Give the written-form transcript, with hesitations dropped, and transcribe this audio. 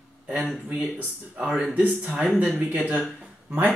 And we are in this time, then we get a